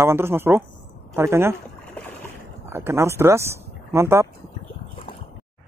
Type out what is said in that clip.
Lawan terus Mas Bro, tarikannya. Akan arus deras, mantap.